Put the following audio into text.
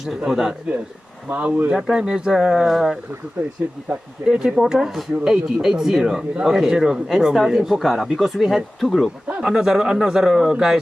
For that? That time is 80 porter. 80, 80. Okay. And 80, probably, start in Pokhara because we had two group. Another guy.